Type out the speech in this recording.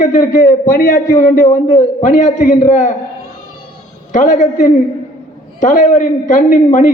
இயக்கத்திற்கு பணியாற்றி கொண்டு வந்து பணியாற்றுகின்ற கழகத்தின் தலைவரின் கண்ணின் மணி.